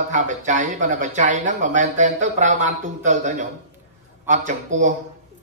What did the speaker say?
ថាបច្ច័យ ប៉ុន្តែបច្ច័យហ្នឹងមិនមែនតែទៅប្រើបានទូទៅទៅញោម អត់ចំពោះ។